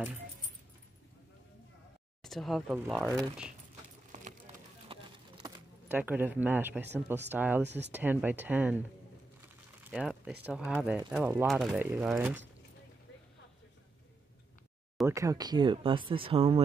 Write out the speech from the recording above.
I still have the large decorative mesh by Simple Style. This is 10 by 10. Yep, they still have it. They have a lot of it, you guys. Look how cute. Bless this home.